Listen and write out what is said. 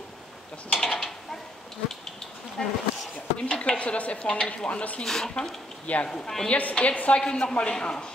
Das ist gut. Ja, nehmen Sie kürzer, dass er vorne nicht woanders hingehen kann. Ja, gut. Und jetzt zeige ich ihm nochmal den Arsch.